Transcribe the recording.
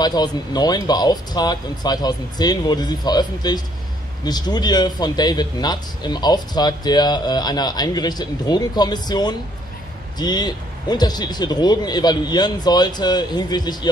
2009 beauftragt und 2010 wurde sie veröffentlicht. Eine Studie von David Nutt im Auftrag einer eingerichteten Drogenkommission, die unterschiedliche Drogen evaluieren sollte hinsichtlich